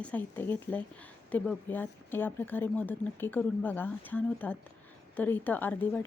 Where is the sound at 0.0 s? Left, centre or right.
Centre.